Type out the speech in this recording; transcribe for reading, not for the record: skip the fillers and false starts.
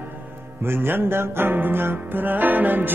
Menyandang anggunnya peranan.